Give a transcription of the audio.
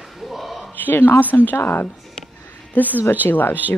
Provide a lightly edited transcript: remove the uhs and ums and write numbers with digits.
She did an awesome job. This is what she loves. She